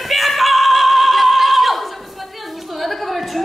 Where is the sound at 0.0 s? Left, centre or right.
Centre.